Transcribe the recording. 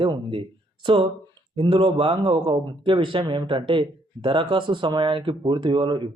ఉంది. సో ఇందులో భాగంగా ఒక ముఖ్య విషయం ఏమిటంటే, దరఖాస్తు సమయానికి పూర్తి వివరాలు.